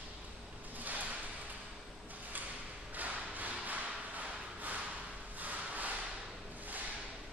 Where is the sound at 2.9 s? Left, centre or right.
Right.